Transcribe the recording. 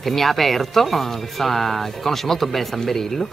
Che mi ha aperto, una persona che conosce molto bene San Berillo.